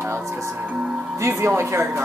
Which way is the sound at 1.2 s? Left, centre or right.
Right.